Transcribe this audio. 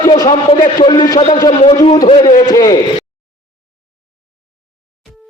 সম্পদের 40% মজুদ হয়ে রয়েছে।